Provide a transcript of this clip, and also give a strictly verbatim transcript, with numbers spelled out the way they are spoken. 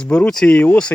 Зберу цієї осені.